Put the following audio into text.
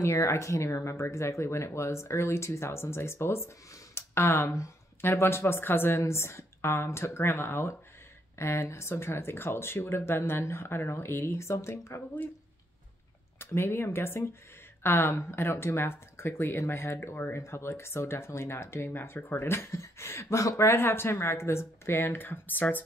Year, I can't even remember exactly when it was, early 2000s, I suppose. And a bunch of us cousins took grandma out. And so I'm trying to think how old she would have been then. I don't know, 80 something probably. Maybe, I'm guessing. I don't do math quickly in my head or in public, so definitely not doing math recorded. But we're at Halftime Rec. This band starts